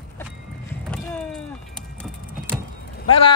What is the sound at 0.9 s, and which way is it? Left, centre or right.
Vehicle, centre.